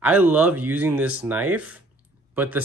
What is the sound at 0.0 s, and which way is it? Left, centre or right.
Speech, centre.